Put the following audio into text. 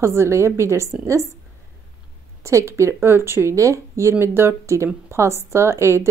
hazırlayabilirsiniz. Tek bir ölçüyle 24 dilim pasta elde